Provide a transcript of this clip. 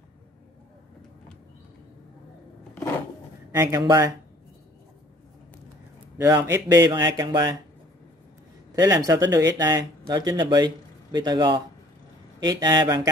A căn 3. Được không? SB bằng A căn 3. Thế làm sao tính được SA? Đó chính là Pythagore. SA bằng